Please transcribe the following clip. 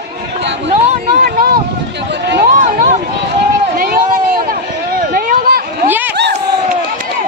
No no no no no, नहीं होगा, नहीं होगा, नहीं होगा। यस।